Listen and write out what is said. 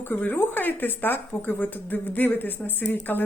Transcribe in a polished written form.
Поки ви рухаєтесь, так, поки ви тут дивитесь на свій календар.